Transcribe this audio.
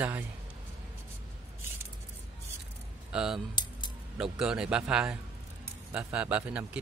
Động cơ này 3 pha, 3 pha 3,5 kW.